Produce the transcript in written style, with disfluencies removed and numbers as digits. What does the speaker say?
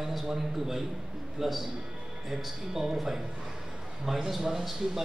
Minus 1 into y plus x की power 5 minus 1 x cube.